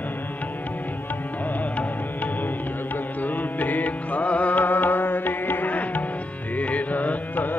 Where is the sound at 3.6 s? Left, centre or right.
Left.